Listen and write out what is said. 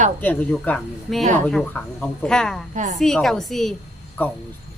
แกงก็อยู่กลางนี่แหละ แม่ งัวก็อยู่ข้างของโต ค่ะ ค่ะ 494 เก้า